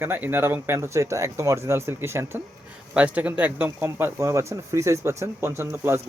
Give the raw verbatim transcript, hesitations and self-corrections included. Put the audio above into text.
কেনা। ইনার এবং প্যান্ট হচ্ছে এটা একদম অরিজিনাল সিল্কি শ্যান্টন। প্রাইসটা কিন্তু একদম কম কমে পাচ্ছেন, ফ্রি সাইজ পাচ্ছেন, পঞ্চান্ন প্লাস।